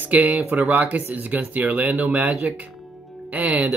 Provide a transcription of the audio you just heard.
Next game for the Rockets is against the Orlando Magic, and